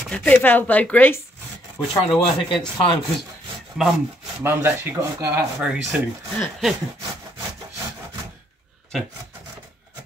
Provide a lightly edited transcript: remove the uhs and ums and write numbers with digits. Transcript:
A bit of elbow grease. We're trying to work against time because Mum's actually got to go out very soon. So.